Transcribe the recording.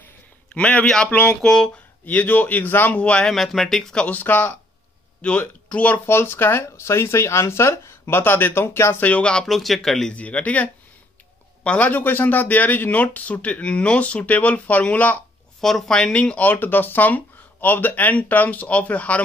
मैं अभी आप लोगों को ये जो एग्जाम हुआ है मैथमेटिक्स का, उसका जो ट्रू और फॉल्स का है सही सही आंसर बता देता हूं, क्या सही होगा आप लोग चेक कर लीजिएगा, ठीक है। पहला जो क्वेश्चन था, there is no suitable formula for finding out the sum of the n terms of a.